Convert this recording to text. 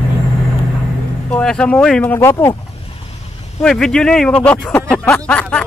Oh, asa mo eh, mga gwapo. Uy, video na eh, mga gwapo.